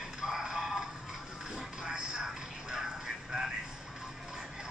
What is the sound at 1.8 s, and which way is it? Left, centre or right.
Television, right.